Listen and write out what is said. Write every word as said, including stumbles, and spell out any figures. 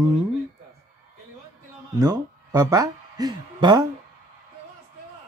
¿No? ¿Papá? ¿Pa?